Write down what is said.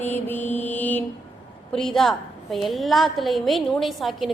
புரியுதா? இப்போ எல்லாத்துலேயுமே நூனை சாக்கினுக்கு.